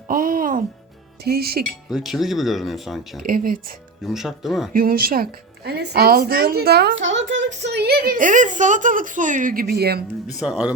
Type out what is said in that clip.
Aa, değişik. Böyle kivi gibi görünüyor sanki. Evet. Yumuşak değil mi? Yumuşak. Anne sen Aldığımda sanki salatalık soyuyor gibi. Evet, salatalık soyuyor gibiyim. Bir saniye.